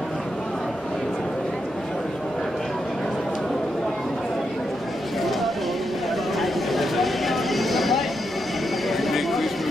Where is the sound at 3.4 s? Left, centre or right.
Centre.